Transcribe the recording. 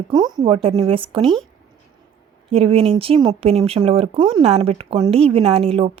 వాటర్ని వేసుకొని 20 నుంచి 30 నిమిషంల వరకు నానబెట్టుకోండి. ఇవి నానిలోపు.